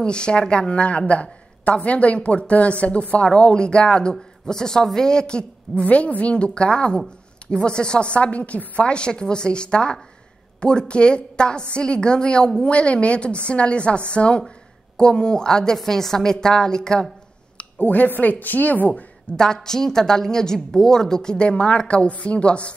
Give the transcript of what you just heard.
Enxerga nada. Tá vendo a importância do farol ligado? Você só vê que vem vindo o carro e você só sabe em que faixa que você está porque está se ligando em algum elemento de sinalização, como a defensa metálica, o refletivo da tinta da linha de bordo que demarca o fim do asfalto.